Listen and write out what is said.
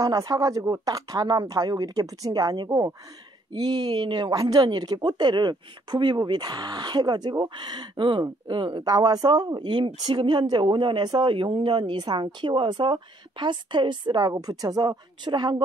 하나 사가지고 딱 다남 다육 이렇게 붙인 게 아니고 이는 완전히 이렇게 꽃대를 부비부비 다 해가지고 나와서 지금 현재 5년에서 6년 이상 키워서 파스텔스라고 붙여서 출하한.